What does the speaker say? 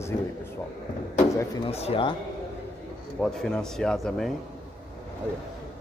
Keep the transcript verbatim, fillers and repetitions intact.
Aí, pessoal. Se quiser financiar, pode financiar também. Aí, ó.